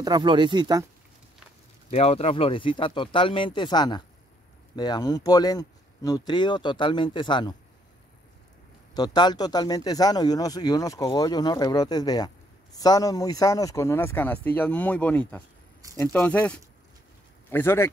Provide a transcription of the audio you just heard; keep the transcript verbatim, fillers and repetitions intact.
Otra florecita, vea otra florecita totalmente sana. Vean, un polen nutrido totalmente sano. Total, totalmente sano. Y unos, y unos cogollos, unos rebrotes, vea. Sanos, muy sanos, con unas canastillas muy bonitas. Entonces, es hora